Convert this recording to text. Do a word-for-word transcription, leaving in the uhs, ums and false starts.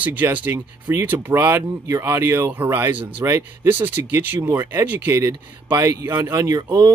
Suggesting for you to broaden your audio horizons, right? This is to get you more educated by on, on your own.